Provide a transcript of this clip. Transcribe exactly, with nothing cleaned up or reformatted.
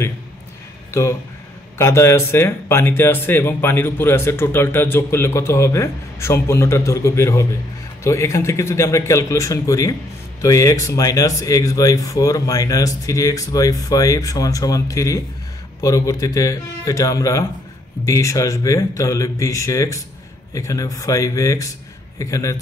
তো কাদায় আছে, পানিতে আছে এবং পানির উপরে আছে, টোটালটা যোগ করলে কত হবে, সম্পূর্ণটার দৈর্ঘ্য বের হবে। তো এখান থেকে যদি আমরা ক্যালকুলেশন করি, তো x minus x by four minus three x by five সমান সমান থ্রি, পরবর্তীতে এটা আমরা বিশ আসবে, তাহলে বিশ এক্স, এখানে ফাইভ এক্স, এখানে।